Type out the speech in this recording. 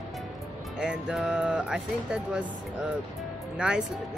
And I think that was a nice.